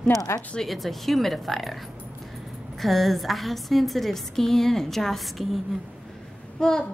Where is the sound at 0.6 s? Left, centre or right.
Centre.